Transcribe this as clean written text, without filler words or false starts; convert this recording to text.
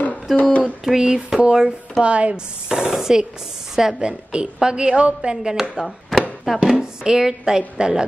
2, 3, 4, 5, 6, 7, 8. Pag i-open, ganito. Tapos, airtight talaga.